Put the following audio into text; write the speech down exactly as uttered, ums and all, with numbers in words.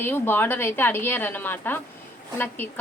Border అయితే అడిగారనమాట నాకు.